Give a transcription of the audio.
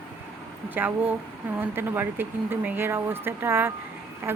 যাব নেমন্তন্ন বাড়িতে, কিন্তু মেঘের অবস্থাটা।